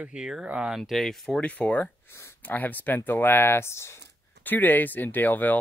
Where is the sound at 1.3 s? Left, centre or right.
Left.